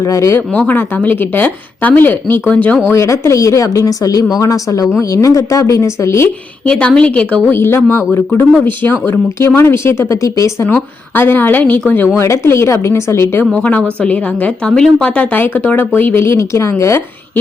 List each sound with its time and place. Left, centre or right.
0.0 s a woman's voice: left
0.3 s speech: left
2.8 s a woman's voice: left
6.7 s a woman's voice: centre
7.5 s speech: left
10.7 s speech: left
12.1 s speech: left
13.6 s a woman's voice: centre; by 17.0 s left